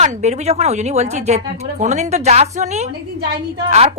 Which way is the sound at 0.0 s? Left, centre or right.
Right.